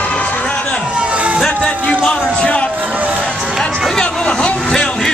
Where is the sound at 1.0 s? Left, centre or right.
Right.